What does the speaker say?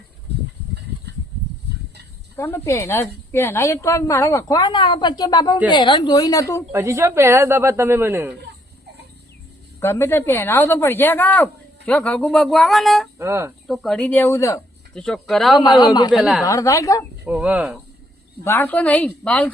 તમે પહેના પહેના એક તો મારો વખવા ના આવે પછી બાપા હું પહેરાને જોઈ નતું. હજી શું પહેરા બાપા તમે મને? ગમે તે પહેરાવો તો પડશે કાં, જો ખગુ બગુ આવે ને તો કરી દેવું છે. તે શોખ કરાવો મારું હગું પેલા. ભાર થાય કે? ઓવે. ભાર તો નહીં બાલ.